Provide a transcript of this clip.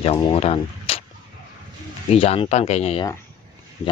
Jamuran. Ini jantan kayaknya ya.